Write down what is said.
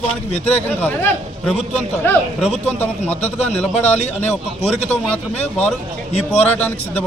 ప్రభుత్వానికి వ్యతిరేకం కాదు, ప్రభుత్వం తమకు మద్దతుగా నిలబడాలి అనే ఒక కోరికతో మాత్రమే వారు ఈ పోరాటానికి సిద్ధపడ్డారు.